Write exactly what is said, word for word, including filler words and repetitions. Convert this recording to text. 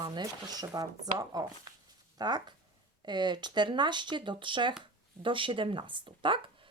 Proszę bardzo, o, tak, czternaście do trzech do siedemnastu, tak?